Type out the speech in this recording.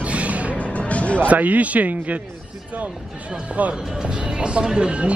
За, ийшээ ингээд Сезон биш болохоор одоохондоо.